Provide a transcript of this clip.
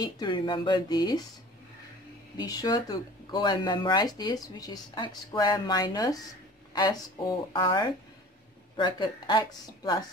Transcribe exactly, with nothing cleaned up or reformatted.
Need to remember this. Be sure to go and memorize this, which is x squared minus S O R bracket x plus.